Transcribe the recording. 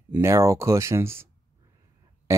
Narrow cushions.